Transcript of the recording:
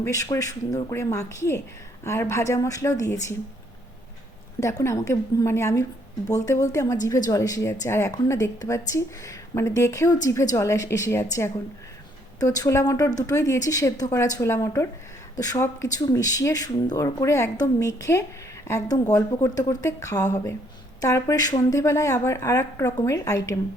বেশ করে সুন্দর করে মাখিয়ে আর ভাজা মশলাও দিয়েছি। দেখুন আমাকে মানে আমি বলতে বলতে আমার জিভে জল এসে যাচ্ছে, আর এখন না দেখতে পাচ্ছি মানে দেখেও জিভে জল এসে যাচ্ছে এখন। তো ছোলা মটর দুটোই দিয়েছি, সেদ্ধ করা ছোলা মটর। তো সব কিছু মিশিয়ে সুন্দর করে একদম মেখে একদম গল্প করতে করতে খাওয়া হবে। তারপরে সন্ধেবেলায় আবার আর এক রকমের আইটেম।